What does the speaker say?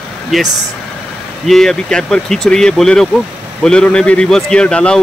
Yes, ये अभी camper खींच रही है बोलेरो को। बोलेरो ने भी रिवर्स गियर डाला।